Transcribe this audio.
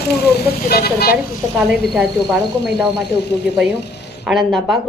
Road પર જિલ્લા સરકારી પુસ્તકાલય વિદ્યાર્થીઓ, બાળકો, મહિલાઓ માટે ઉપયોગી બન્યું. આણંદના બાગ.